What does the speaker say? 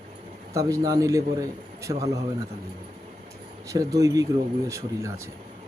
তাবিজ না নিলে পরে সে ভালো হবে না, তাহলে সেটা দৈবিক রোগ এর শরীরে আছে।